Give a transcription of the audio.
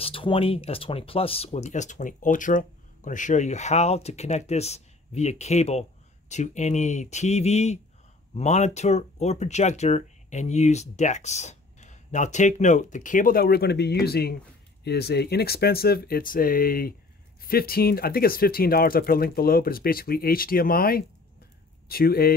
S20, S20 Plus, or the S20 Ultra. I'm going to show you how to connect this via cable to any TV, monitor, or projector and use DeX. Now take note, the cable that we're going to be using is a inexpensive, it's a 15, I think it's $15, I put a link below, but it's basically HDMI to a